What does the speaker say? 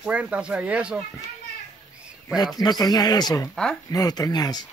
Cuenta, o sea, y eso. Pues, no extrañas eso. ¿Ah? No extrañas.